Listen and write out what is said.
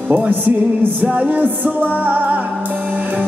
Осень занесла.